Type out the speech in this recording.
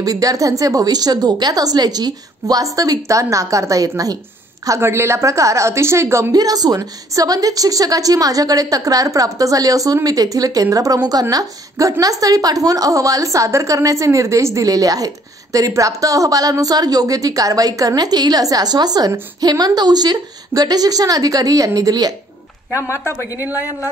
विद्यार्थ्यांचे भविष्य धोक्यात असल्याची वास्तविकता नाकारता येत नाही. हा घडलेला प्रकार अतिशय गंभीर असून संबंधित शिक्षकाची माझ्याकडे तक्रार प्राप्त झाली असून मी तेथील केंद्रप्रमुखांना घटनास्थळी पाठवून अहवाल सादर करण्याचे निर्देश दिलेले आहेत. तरी प्राप्त अहवालानुसार योग्य ती कारवाई करण्यात येईल असे आश्वासन हेमंत उशीर गटशिक्षण अधिकारी यांनी दिले आहे. या माता भगिनींना यांना.